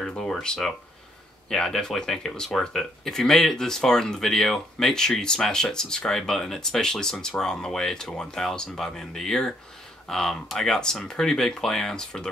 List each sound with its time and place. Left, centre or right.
0.3 s speech: centre